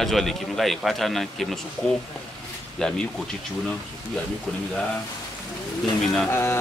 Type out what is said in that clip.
Gradually kemi ga yi kpata na kemi na suku ya mi ko chichi na suku ya mi ko na mi ga gun mi na.